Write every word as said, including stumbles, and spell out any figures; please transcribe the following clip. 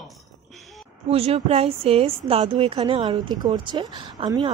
পুজো প্রায় শেষ, দাদু এখানে আরতি করছে। আমি।